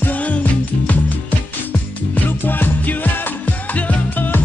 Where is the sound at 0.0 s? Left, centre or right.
Left.